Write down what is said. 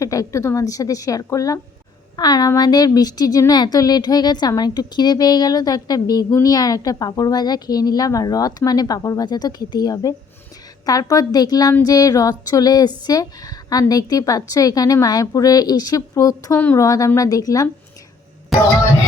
সেটা একটু তোমাদের সাথে শেয়ার করলাম। আর আমাদের বৃষ্টির জন্য এত লেট হয়ে গেছে, আমার একটু খিদে পেয়ে গেল, তো একটা বেগুনি আর একটা পাঁপড় ভাজা খেয়ে নিলাম। আর রথ মানে পাঁপড় ভাজা তো খেতেই হবে। তারপর দেখলাম যে রথ চলে এসছে, আর দেখতেই পাচ্ছ এখানে মায়াপুরে এসে প্রথম রথ আমরা দেখলাম।